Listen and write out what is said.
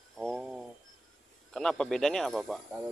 Oh, kenapa bedanya apa, Pak? Kalau